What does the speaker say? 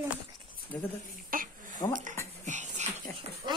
ଦେଖ, ଦେଖ। ମାମା।